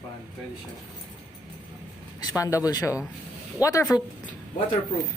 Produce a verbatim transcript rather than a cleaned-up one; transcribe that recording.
Pan, pwede siya. Expandable siya, oh. Waterproof. Waterproof.